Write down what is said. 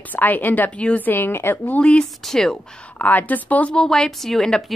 I end up using at least two. Disposable wipes, you end up